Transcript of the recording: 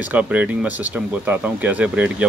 इसका ऑपरेटिंग मैं सिस्टम बताता हूँ कैसे ऑपरेट किया।